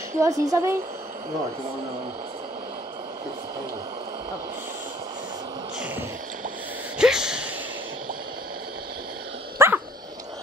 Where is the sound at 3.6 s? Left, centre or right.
Centre.